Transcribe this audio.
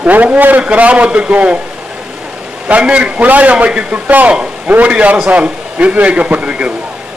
ஒவ்வொரு கிராமத்துக்கும் தண்ணீர் குழாய் அமைக்கும் திட்டம் மோடி அரசால் நிர்ணயிக்கப்பட்டிருக்கிறது.